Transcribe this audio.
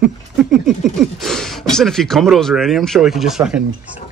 I've seen a few Commodores around here. I'm sure we could just fucking...